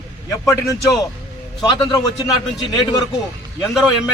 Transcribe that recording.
ఎప్పటి నుంచో స్వాతంత్రం వచ్చిన నాటి నుంచి నేటి వరకు ఎందరో.